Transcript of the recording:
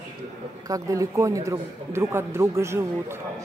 Как далеко они друг от друга живут.